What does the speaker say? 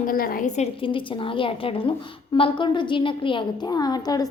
ಹಂಗಲ್ಲ, ರಾಗಿ ಸೈಡ್ ತಿಂದು ಚೆನ್ನಾಗಿ ಆಟ ಆಡೋನು. ಮಲ್ಕೊಂಡ್ರೆ ಜೀರ್ಣಕ್ರಿಯೆ ಆಗುತ್ತೆ. ಆಟ.